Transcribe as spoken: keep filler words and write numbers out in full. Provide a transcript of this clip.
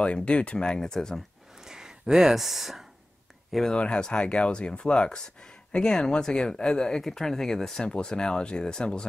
Volume due to magnetism. This, even though it has high Gaussian flux, again, once again, I, I'm trying to think of the simplest analogy. The simplest